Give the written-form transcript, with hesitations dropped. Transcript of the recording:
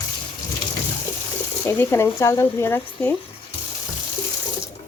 এই যে এখানে আমি চাল ডাল ধুয়ে রাখছি।